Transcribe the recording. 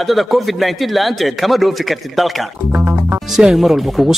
Shahaadada COVID-19 la'aanteed kama dhoofi kartid dalka. Si ay mar walba kugu.